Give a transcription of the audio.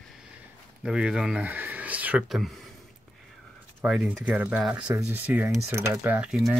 That way you don't strip them fighting to get it back. So as you see, I insert that back in there.